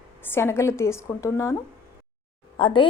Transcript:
శనగలు తీసుకుంటున్నాను. అదే.